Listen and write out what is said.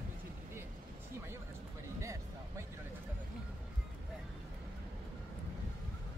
Cerchi te. Sì, ma io esco fuori di testa, poi tiro le testate a tutti.